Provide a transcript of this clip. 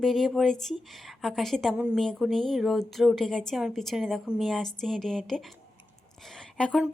বেরিয়ে পড়েছি। আকাশে তেমন মেঘও নেই, রৌদ্র উঠে গেছে। আমার পিছনে দেখো মেয়ে আসছে হেঁটে হেঁটে। এখন।